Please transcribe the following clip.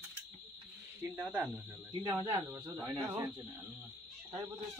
तिनवटा मात्रै हाल्नुपर्छ होला। तिनवटा मात्रै हाल्नुपर्छ त। होइन, सानो सानो हाल्नु न।